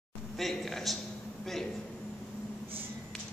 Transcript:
Big, guys. Big.